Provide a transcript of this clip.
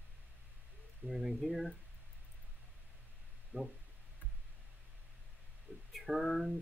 Anything here? Nope. Return